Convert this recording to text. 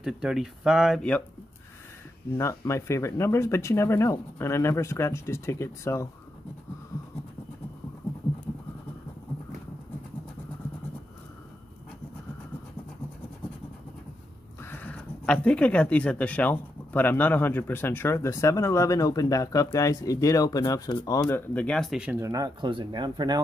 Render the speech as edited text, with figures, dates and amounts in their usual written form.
To 35, yep. Not my favorite numbers, but you never know. And I never scratched this ticket, so. I think I got these at the Shell, but I'm not 100% sure. The 7-Eleven opened back up, guys. It did open up, so all the gas stations are not closing down for now.